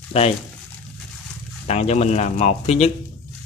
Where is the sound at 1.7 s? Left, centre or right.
Left.